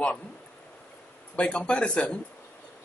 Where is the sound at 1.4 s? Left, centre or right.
Centre.